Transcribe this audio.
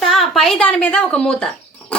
పై దాని మీద ఒక మూత.